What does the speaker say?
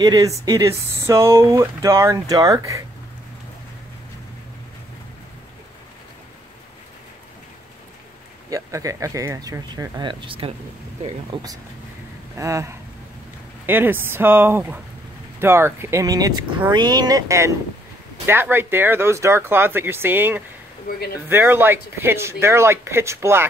It is so darn dark. Yeah, okay, yeah, sure. I just got it. There you go. Oops. It is so dark. I mean, it's green, and that right there, those dark clouds that you're seeing, they're like pitch black.